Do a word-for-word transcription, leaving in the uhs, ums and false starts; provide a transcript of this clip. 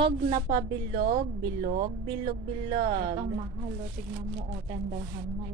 Na pabilog, bilog, bilog, bilog. Itong mahal, oh. Tignan mo, oh, ten dirham na.